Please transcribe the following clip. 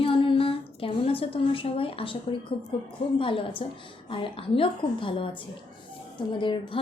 অনন্যা, কেমন আছো তোমরা সবাই? আশা করি খুব খুব খুব ভালো আছো, আর আমিও খুব ভালো আছি। তোমাদের।